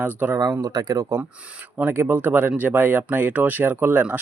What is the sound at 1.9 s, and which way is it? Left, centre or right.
Speech, right.